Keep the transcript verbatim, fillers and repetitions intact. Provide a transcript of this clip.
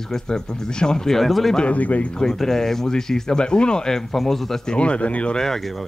Questo è, diciamo prima. Dove li hai presi quei, quei tre musicisti? Vabbè, uno è un famoso tastierista. Uno è Danilo Rea, che vabbè,